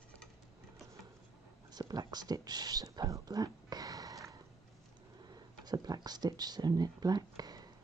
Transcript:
That's a black stitch, so purl black. That's a black stitch, so knit black.